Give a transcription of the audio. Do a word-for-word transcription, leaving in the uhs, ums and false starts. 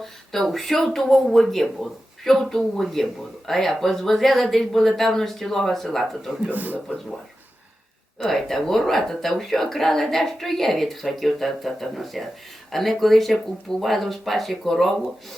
То все то в воді було. Все то в воді було. А я позвозила десь було, певно, з цілого села, то то все було позвожено. Ой, та ворота, та все крали де що є від хатів, та, та, та носили. А ми колись купували в Спасі корову.